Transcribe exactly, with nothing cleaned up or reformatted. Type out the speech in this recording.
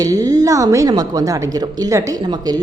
எல்லாமே நமக்கு வந்து அடங்கிடும். இல்லாட்டி நமக்கு.